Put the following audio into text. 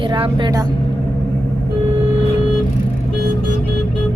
Rampeta.